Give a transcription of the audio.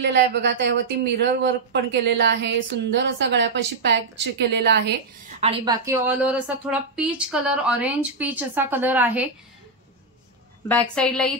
केलेला आहे बघा, त्यावरती मिरर वर्क पण केलेला आहे. सुंदर असा गळ्यापाशी पॅच केलेला आहे आणि बाकी ऑल ओव्हर असा थोडा peach colour, orange peach असा कलर आहे. बॅक साईडलाही.